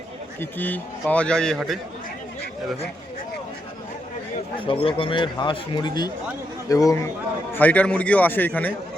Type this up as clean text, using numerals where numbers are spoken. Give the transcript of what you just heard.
কি কি পাওয়া যায় এই হাটে। এই দেখো, সব রকমের হাঁস মুরগি এবং ফাইটার মুরগিও আসে এখানে।